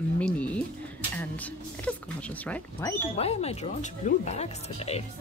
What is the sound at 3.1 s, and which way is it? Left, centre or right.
Speech, left.